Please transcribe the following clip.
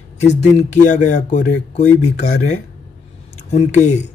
इस दिन किया गया कोई भी कार्य उनके।